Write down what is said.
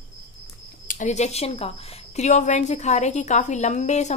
Rejection का। Three of wands दिखा रहे हैं कि काफी लंबे समय।